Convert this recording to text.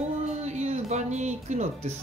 ういう場に行くのってす